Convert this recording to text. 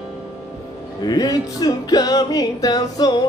いつか見た空。